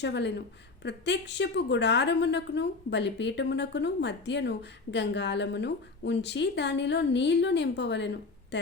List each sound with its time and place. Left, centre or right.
0.0 s a woman's voice: left